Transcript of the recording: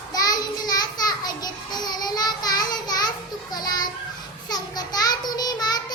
दालिंदलाचा अगत्य झालेला कालदास तुकलात संकटातून मात.